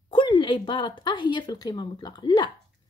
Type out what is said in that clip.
كل عبارة A هي في القيمة المطلقة، لا.